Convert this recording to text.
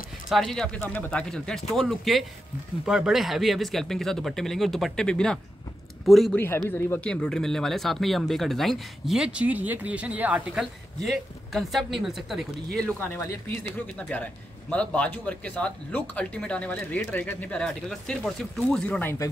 सारी चीज़ें आपके सामने बता के चलते हैं। स्टोल लुक के बड़े heavy heavy scalping के साथ दुपट्टे मिलेंगे और दुपट्टे पे भी ना पूरी की पूरी हैवी जरी वर्क की एम्ब्रॉयडरी मिलने वाले हैं। साथ में ये अम्बे का डिजाइन, ये चीज़, ये क्रिएशन, ये आर्टिकल, ये कंसेप्ट नहीं मिल सकता। देखो जी ये लुक आने वाली है, पीस देख लो कितना प्यारा है, मतलब बाजू वर्क के साथ लुक अल्टीमेट आने वाले। रेट रहेगा इतने प्यारे आर्टिकल का सिर्फ और सिर्फ 2095।